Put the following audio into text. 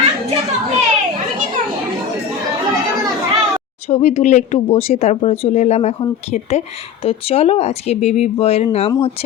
ছবি তুলে একটু বসে তারপরে চলে এলাম এখন খেতে। তো চলো, আজকে বেবি বয়ের নাম হচ্ছে।